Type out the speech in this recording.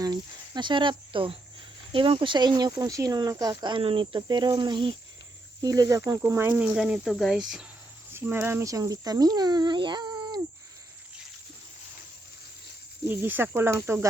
Masarap to. Ewan ko sa inyo kung sinong nakakaano nito. Pero mahilig akong kumain ng ganito, guys. Kasi marami siyang bitamina. Ayan. Igisa ko lang to, guys.